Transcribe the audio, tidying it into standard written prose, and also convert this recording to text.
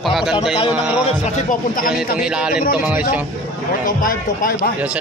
Napakaganda yung tayo ng Rolex kasi pupunta kami yan itong ilalim to mga isyo. 425, 25 ha. Yan sa